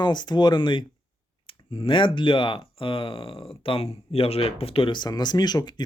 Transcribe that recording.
Створений не для, там, я вже як повторюся, насмішок і